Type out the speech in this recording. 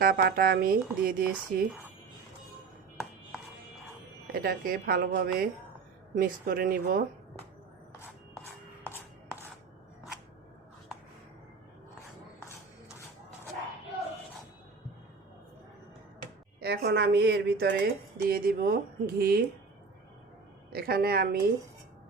Cup আটা আমি দিয়ে দিয়েছি। এটাকে ভালোভাবে মিক্স করে নিব। এখন আমি এর ভিতরে দিয়ে দিব ঘি। এখানে আমি